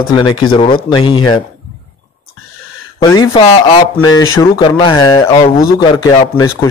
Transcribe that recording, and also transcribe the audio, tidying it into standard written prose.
लेने की ज़रूरत नहीं है। वज़ीफ़ा आपने शुरू करना है और वुज़ू करके आपने इसको।